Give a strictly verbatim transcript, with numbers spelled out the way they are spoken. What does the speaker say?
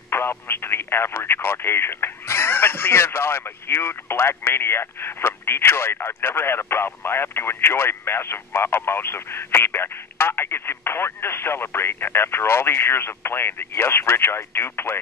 Problems to the average Caucasian. But seeing as how I'm a huge black maniac from Detroit, I've never had a problem. I have to enjoy massive amounts of feedback. I, it's important to celebrate, after all these years of playing, that yes, Rich, I do play.